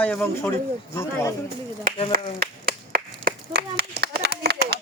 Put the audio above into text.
এবং শরীফ যৌথভাবে।